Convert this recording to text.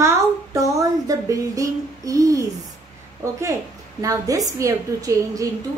How tall the building is. Okay, now this we have to change into